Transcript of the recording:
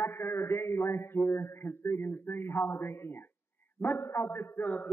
Back there again last year and stayed in the same Holiday Inn. Much of this.